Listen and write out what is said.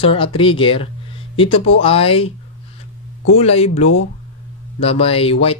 At trigger, ito po ay kulay blue na may white.